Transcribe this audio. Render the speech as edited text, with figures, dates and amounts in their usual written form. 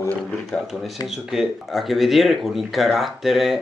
Rubricato, nel senso che ha a che vedere con il carattere.